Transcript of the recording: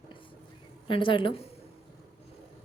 രണ്ട് സൈഡിലും.